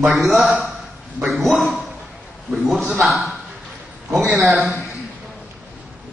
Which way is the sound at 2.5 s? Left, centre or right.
Right.